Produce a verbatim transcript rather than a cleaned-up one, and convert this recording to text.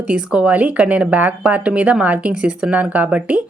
తీసుకోవాలి. ఇక్కడ నేను బ్యాక్ పార్ట్ మీద మార్కింగ్స్ ఇస్తున్నాను కాబట్టి.